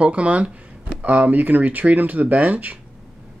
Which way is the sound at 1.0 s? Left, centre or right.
Right.